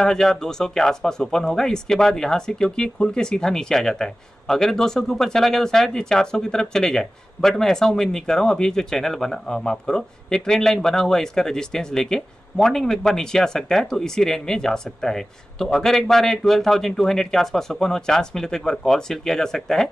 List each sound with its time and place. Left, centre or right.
0.0 s speech: centre